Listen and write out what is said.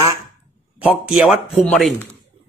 พ่อเกียร์วัดภูมิรินทร์